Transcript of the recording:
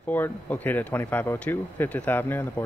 Ford, located at 2502 50th Avenue in the Port.